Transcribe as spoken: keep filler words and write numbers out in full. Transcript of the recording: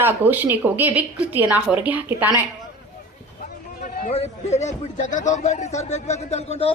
ಘೋಷಣೆ ಕೂಗಿ ವಿಕೃತಿಯನ್ನ ಹೊರಗೆ ಹಾಕಿದ್ದಾನೆ. ನೋಡಿ, ಬೇರೆ ಬಿಟ್ಟು ಜಗಕ್ಕೆ ಹೋಗ್ಬೇಡ್ರಿ ಸರ್, ಬೇಕು ಬೇಕಂತ ಅನ್ಕೊಂಡು.